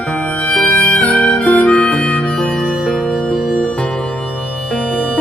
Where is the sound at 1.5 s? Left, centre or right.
Left.